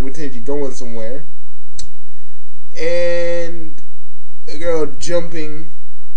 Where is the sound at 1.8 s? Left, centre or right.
Centre.